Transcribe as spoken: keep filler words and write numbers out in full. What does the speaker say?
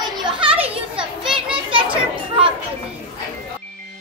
You how to use the fitness center properly.